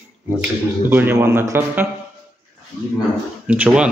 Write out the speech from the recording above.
Ogólnie ładna klatka. Dziwna. Znaczy ładna.